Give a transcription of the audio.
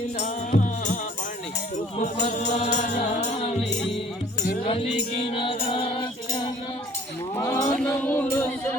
కృప ద్వారానే కలిగిన రక్షణ మానవులు.